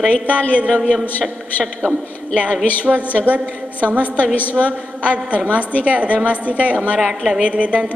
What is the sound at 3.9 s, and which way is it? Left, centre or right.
Speech, left.